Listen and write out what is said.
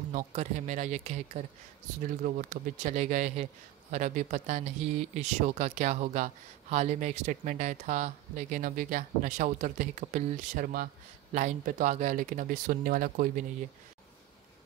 नौकर है मेरा, ये कहकर सुनील ग्रोवर तो अभी चले गए हैं और अभी पता नहीं इस शो का क्या होगा। हाल ही में एक स्टेटमेंट आया था, लेकिन अभी क्या नशा उतरते ही कपिल शर्मा लाइन पे तो आ गया, लेकिन अभी सुनने वाला कोई भी नहीं है।